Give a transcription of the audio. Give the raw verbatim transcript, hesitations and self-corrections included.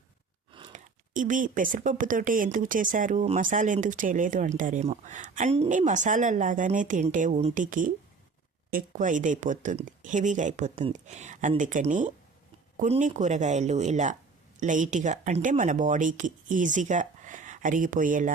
ఇవి పెసరపప్పుతోటే ఎందుకు చేశారు, మసాలా ఎందుకు చేయలేదు అంటారేమో. అన్నీ మసాలాలాగానే తింటే ఒంటికి ఎక్కువ ఇదైపోతుంది, హెవీగా అయిపోతుంది. అందుకని కొన్ని కూరగాయలు ఇలా లైట్గా, అంటే మన బాడీకి ఈజీగా అరిగిపోయేలా.